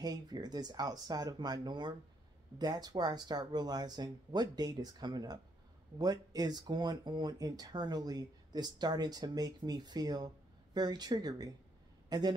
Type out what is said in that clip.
Behavior that's outside of my norm, that's where I start realizing what date is coming up, what is going on internally that's starting to make me feel very triggery. And then